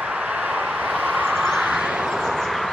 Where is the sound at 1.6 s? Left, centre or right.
Right.